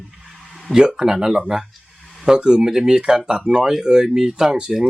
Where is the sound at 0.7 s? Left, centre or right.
Centre.